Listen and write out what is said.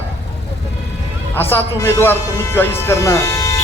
असाच उमेदवार तुम्ही चॉईस करणं.